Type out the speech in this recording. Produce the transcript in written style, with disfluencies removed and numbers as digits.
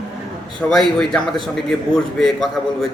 সবাই ওই জামাতের সঙ্গে গিয়ে বসবে, কথা বলবে।